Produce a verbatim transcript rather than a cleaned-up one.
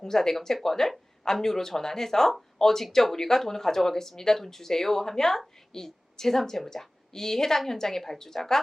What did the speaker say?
공사대금 채권을 압류로 전환해서 어, 직접 우리가 돈을 가져가겠습니다. 돈 주세요 하면 이 제삼 채무자, 이 해당 현장의 발주자가